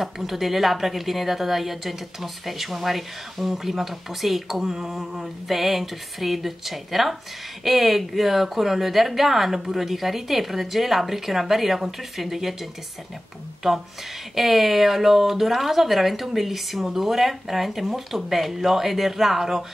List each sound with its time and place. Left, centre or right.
0.0 s speech: centre
4.6 s a sound: centre
5.2 s speech: centre
13.6 s speech: centre